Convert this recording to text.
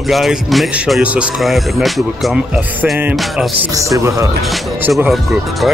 Guys, make sure you subscribe and that you become a fan of Silverhub Group, right?